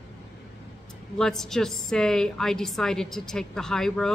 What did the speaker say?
Let's just say I decided to take the high road.